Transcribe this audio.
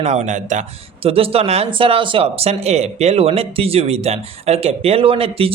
જણાવવાના હતા. તો દોસ્તો, આના આન્સર આવશે ઓપ્શન એ, પહેલું અને ત્રીજું વિધાન. એટલે કે પહેલું અને ત્રીજું.